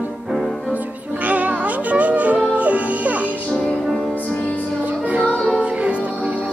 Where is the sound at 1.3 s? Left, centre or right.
Right.